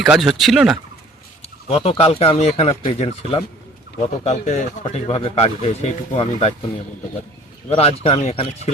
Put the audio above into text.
কাজ হচ্ছিল না? গতকালকে আমি এখানে প্রেজেন্ট ছিলাম, গতকালকে সঠিকভাবে কাজ হয়েছে, এইটুকু আমি দায়িত্ব নিয়ে বলতে পারি। এবার আজকে আমি এখানে ছিলাম।